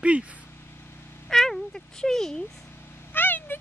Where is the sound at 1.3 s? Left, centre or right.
Centre.